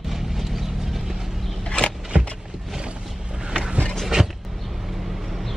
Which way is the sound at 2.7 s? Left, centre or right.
Centre.